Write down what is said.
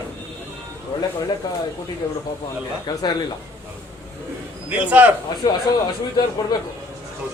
ಒಳ್ಳೆ ಒಳ್ಳೆ ಕೊಟ್ಟಿದ್ದೆ ಬಿಡು ಪಾಪ, ಕೆಲಸ ಇರಲಿಲ್ಲ. ನೀಲ್ ಸರ್. ಹಸು ಹಸು ಹಸು ಇದ್ದವ್ರು ಕೊಡಬೇಕು.